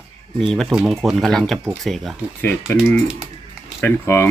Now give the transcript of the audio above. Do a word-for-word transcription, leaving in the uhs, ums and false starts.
มีวัตถุมงคลกำลังจะปลูกเสกเหรอ ปลุกเสกเป็นเป็นของ